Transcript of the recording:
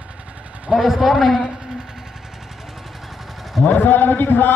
कोई स्कोर नहीं। और इस वाला के साथ।